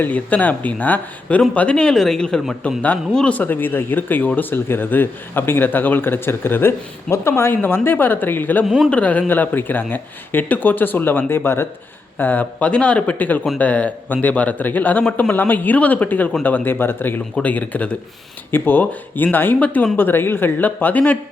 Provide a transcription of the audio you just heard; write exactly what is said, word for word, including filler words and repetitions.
எத்தனை அப்படின்னா வெறும் பதினேழு ரயில்கள் மட்டும்தான் நூறு சதவீத இருக்கையோடு செல்கிறது அப்படிங்கிற தகவல் கிடைச்சிருக்கிறது. மொத்தமாக இந்த வந்தே பாரத் ரயில்களை மூன்று ரகங்களாக பிரிக்கிறாங்க. எட்டு கோச்சஸ் உள்ள வந்தே பாரத், பதினாறு பெட்டிகள் கொண்ட வந்தே பாரத் ரயில், அது மட்டும் இல்லாமல் இருபது பெட்டிகள் கொண்ட வந்தே பாரத் ரயிலும் கூட இருக்கிறது. இப்போது இந்த ஐம்பத்தி ஒன்பது ரயில்களில் பதினெட்டு.